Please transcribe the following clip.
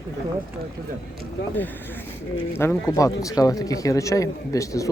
На ринку багато цікавих таких є речей. Бачите,